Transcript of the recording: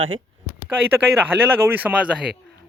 आहे का इथं काही राहिलेला गवळी समाज आहे?